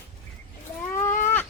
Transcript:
લ્યા.